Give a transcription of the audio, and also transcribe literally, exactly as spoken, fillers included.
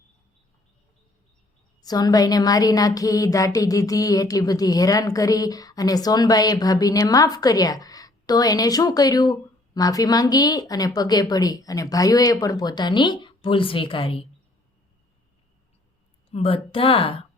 સોનબાઈને મારી નાખી, દાટી દીધી, એટલી બધી હેરાન કરી અને સોનબાઈએ ભાભીને માફ કર્યા. તો એણે શું કર્યું? માફી માંગી અને પગે પડી અને ભાઈઓએ પણ પોતાની ભૂલ સ્વીકારી. બધા.